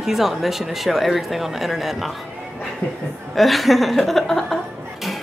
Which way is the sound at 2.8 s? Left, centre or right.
Left.